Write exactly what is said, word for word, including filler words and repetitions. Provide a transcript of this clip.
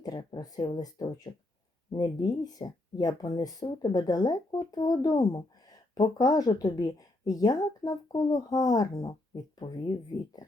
Вітре, просив листочок. Не бійся, я понесу тебе далеко від твого дому, покажу тобі, як навколо гарно, відповів вітер.